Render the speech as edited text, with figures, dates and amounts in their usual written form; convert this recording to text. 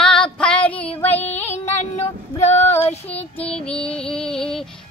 పరివై నన్ను బ్రోషితివి.